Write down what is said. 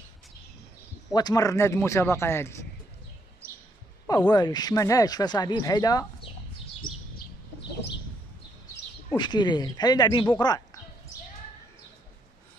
وتمرنا هاد المسابقة هادي. والو الشمه ناشفة صاحبي، بحال مشكل، بحال لاعبين بكره.